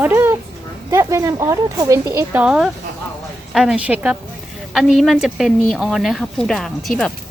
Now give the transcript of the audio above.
Order that when I'm order $28 I will check up. อันนี้มันจะเป็นนีออนนะคะพลูด่างที่แบบ